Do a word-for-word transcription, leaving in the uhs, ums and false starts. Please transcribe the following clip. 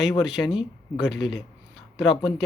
काही वर्षांनी घडलेली आहे. तर आपण त्या.